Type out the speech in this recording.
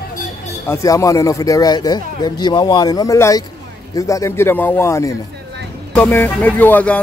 And see a man enough there right there. Them give him a warning. What me like is that them give them a warning. So me viewers and